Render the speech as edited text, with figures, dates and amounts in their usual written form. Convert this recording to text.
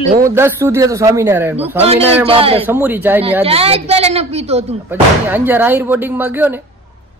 હું 10 સુધી હતો સ્વામિનારાયણમાં. સ્વામિનારાયણમાં આપણે સમૂરી ચાયની આદત ચાય જ પહેલા ન પીતો તું. પછી અંજાર આહિર બોર્ડિંગમાં ગયો ને.